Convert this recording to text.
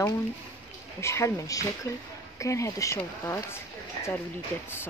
لون وشحال من شكل. كاين هاد الشورطات تاع الوليدات.